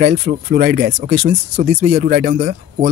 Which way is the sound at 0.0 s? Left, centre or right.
Right.